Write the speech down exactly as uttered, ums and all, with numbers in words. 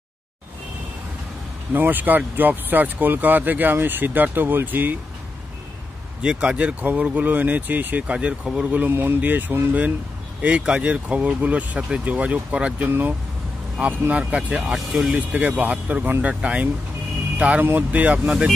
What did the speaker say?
নমস্কার, job search Kolkata থেকে আমি সিদ্ধার্থ বলছি। যে কাজের খবরগুলো এনেছি সেই কাজের খবরগুলো মন দিয়ে শুনবেন। এই কাজের খবরগুলোর সাথে যোগাযোগ করার জন্য আপনার কাছে আটচল্লিশ থেকে বাহাত্তর ঘন্টা টাইম, তার মধ্যে আপনাদের।